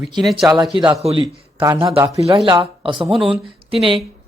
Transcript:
विकीने चालाखी दाखवली, कान्हा गाफील राहिला असं म्हणून तिने.